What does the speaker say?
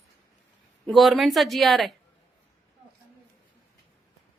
गव्हर्नमेंटचा GR आहे.